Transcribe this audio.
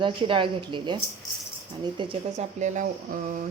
उडदाची डाळ घेतलेली आहे आणि त्याच्यातच आपल्याला.